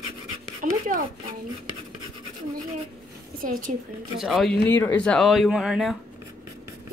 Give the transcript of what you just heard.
I'm gonna draw a pen in here. It's a 2 pens. Is that all you need, or is that all you want right now?